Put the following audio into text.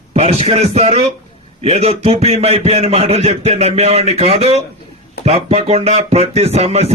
పరిష్కరిస్తారు. ఏదో తూపి మైపి అని మాటలు చెప్తే నమ్మేవాడిని కాదు. తప్పకుండా ప్రతి సమస్య.